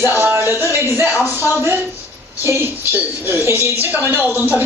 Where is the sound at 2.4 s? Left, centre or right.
Right.